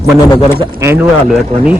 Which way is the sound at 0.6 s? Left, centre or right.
Centre.